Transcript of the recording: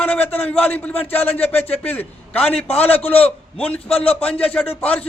వేతనం ఇవాళ ఇంప్లిమెంట్ చేయాలని చెప్పింది. కానీ పాలకులు మున్సిపల్లో పనిచేసేటువంటి పారిశుద్ధ్య